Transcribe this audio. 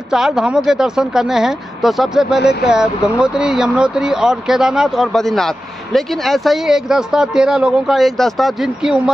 चार धामों के दर्शन करने हैं तो सबसे पहले गंगोत्री, यमुनोत्री और केदारनाथ और बद्रीनाथ। लेकिन ऐसा ही एक दस्ता, 13 लोगों का एक दस्ता, जिनकी उम्र।